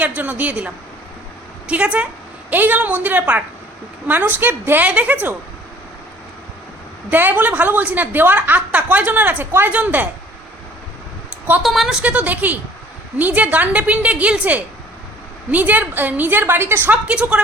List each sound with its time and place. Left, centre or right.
0.0 s speech: right
7.1 s speech: right
11.6 s speech: centre
12.0 s speech: centre